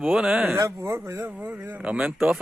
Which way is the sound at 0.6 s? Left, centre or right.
Right.